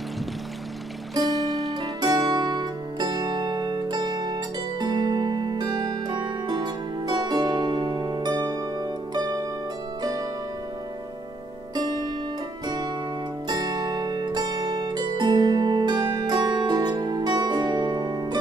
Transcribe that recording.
(no speech)